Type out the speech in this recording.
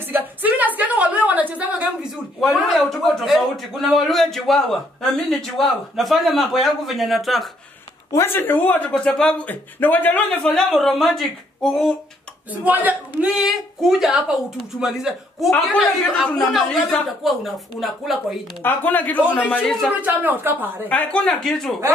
Si mimi nasikianga Waluya wanachezanga game vizuri. Waluya tuko tofauti. Kuna Waluya chiwawa na mimi ni chiwawa. Nafanya mambo yangu venye nataka. Huwezi niua tu kwa sababu na Wajaluo ni filamu romantic. Waja ni kuja hapa tumalize. Hakuna kitu tunamaliza. Utakuwa unakula kwa hii nyumba. Hakuna kitu tunamaliza. Chame otka pare. Hakuna kitu.